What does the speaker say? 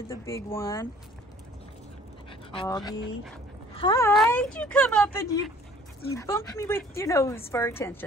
The big one. Auggie. Hi, you come up and you bumped me with your nose for attention.